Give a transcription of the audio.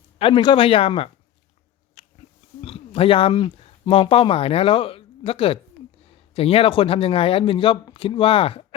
แอดมินก็พยายาม มองเป้าหมายนะ แล้วถ้าเกิด อย่างเงี้ยเราควรทำยังไงแอดมินก็คิดว่า